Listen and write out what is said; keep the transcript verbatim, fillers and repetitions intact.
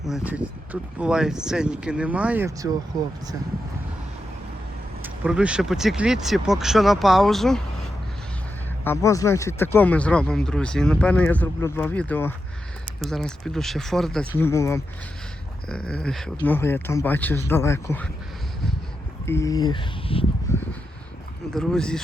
Значить, тут буває, ценники немає в цього хлопця. Пройду ще по цій клітці, поки що на паузу. Або, значить, тако ми зробимо, друзі. І, напевно, я зроблю два відео. Я зараз піду ще Форда зніму вам. Е, Одного я там бачив здалеку. І, друзі,